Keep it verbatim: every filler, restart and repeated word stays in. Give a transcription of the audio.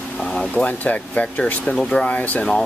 Uh, Glentek Vector spindle drives and all.